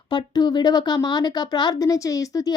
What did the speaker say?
పట్టు విడవక మానక ప్రార్థన చేయి, స్తుతి.